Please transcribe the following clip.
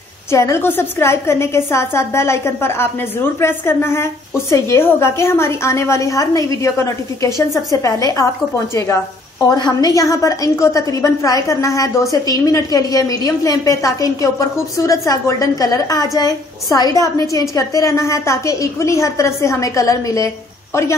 Channel को subscribe करने के साथ साथ बेल आइकन पर आपने जरूर प्रेस करना है। उससे ये होगा कि हमारी आने वाली हर नई वीडियो का नोटिफिकेशन सबसे पहले आपको पहुंचेगा। और हमने यहाँ पर इनको तकरीबन फ्राई करना है 2 से 3 मिनट के लिए मीडियम फ्लेम पे, ताकि इनके ऊपर खूबसूरत सा गोल्डन कलर आ जाए। साइड आपने चेंज करते रहना है ताकि इक्वली हर तरफ से हमें कलर मिले। और यहाँ।